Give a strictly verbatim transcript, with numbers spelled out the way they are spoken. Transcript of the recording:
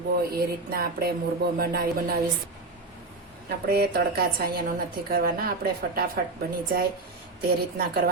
એ રીતના આપણે મુરબો બનાવી બનાવીશ. આપણે તડકા છાંયાનો નથી કરવાના, આપણે ફટાફટ બની જાય તે રીતના કરવા.